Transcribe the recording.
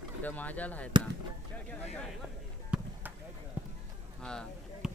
त्या माझ्याला आहेत ना. हा.